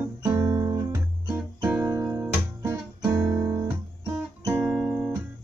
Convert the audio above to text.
(no speech)